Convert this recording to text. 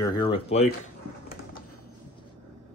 We're here with Blake.